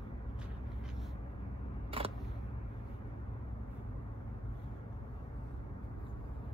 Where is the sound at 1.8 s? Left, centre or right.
Centre.